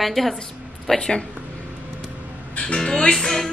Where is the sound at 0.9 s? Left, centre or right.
Left.